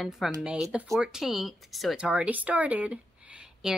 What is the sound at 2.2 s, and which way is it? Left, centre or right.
Speech, right.